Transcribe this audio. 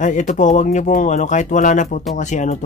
Ay, ito po, wag niyo pong ano, kahit wala na po to kasi ano to.